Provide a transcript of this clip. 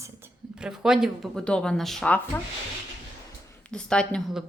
При вході вбудована шафа, достатньо глибока.